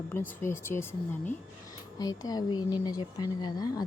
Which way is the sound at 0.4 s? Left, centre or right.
Centre.